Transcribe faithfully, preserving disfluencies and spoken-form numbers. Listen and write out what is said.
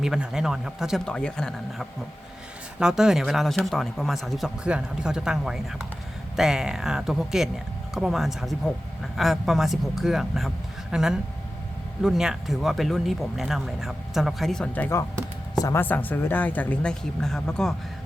มีปัญหาแน่นอนครับ ถ้าเชื่อมต่อเยอะขนาดนั้นนะครับ เราเตอร์เนี่ยเวลาเราเชื่อมต่อเนี่ยประมาณ สามสิบสอง เครื่องนะครับที่เขาจะตั้งไว้นะครับ แต่ตัว Pocket เนี่ยก็ประมาณ สามสิบหกนะประมาณ สิบหก เครื่องนะครับ ดังนั้น รุ่นนี้ถือว่าเป็นรุ่นที่ผมแนะนำเลยนะครับสำหรับใครที่สนใจก็สามารถสั่งซื้อได้จากลิงก์ใต้คลิปนะครับ แล้วก็